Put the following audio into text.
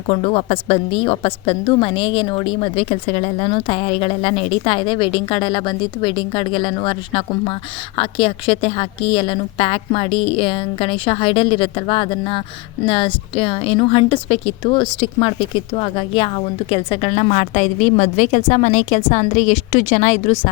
ಕೊಂಡು ವಾಪಸ್ ಬಂದ್ವಿ. ವಾಪಸ್ ಬಂದು ಮನೆಗೆ ನೋಡಿ ಮದುವೆ ಕೆಲಸಗಳೆಲ್ಲನೂ ತಯಾರಿಗಳೆಲ್ಲ ನಡೀತಾ ಇದೆ. ವೆಡ್ಡಿಂಗ್ ಕಾರ್ಡೆಲ್ಲ ಬಂದಿತ್ತು. ವೆಡ್ಡಿಂಗ್ ಕಾರ್ಡ್ಗೆಲ್ಲನೂ ಅರಿಶಿನ ಕುಂಕುಮ ಹಾಕಿ, ಅಕ್ಷತೆ ಹಾಕಿ, ಎಲ್ಲನೂ ಪ್ಯಾಕ್ ಮಾಡಿ, ಗಣೇಶ ಹೈಡಲ್ ಇರುತ್ತಲ್ವ, ಅದನ್ನು ಏನು ಅಂಟಿಸ್ಬೇಕಿತ್ತು, ಸ್ಟಿಕ್ ಮಾಡಬೇಕಿತ್ತು. ಹಾಗಾಗಿ ಆ ಒಂದು ಕೆಲಸಗಳನ್ನ ಮಾಡ್ತಾಯಿದ್ವಿ. ಮದುವೆ ಕೆಲಸ, ಮನೆ ಕೆಲಸ ಅಂದರೆ ಎಷ್ಟು ಜನ ಇದ್ದರೂ.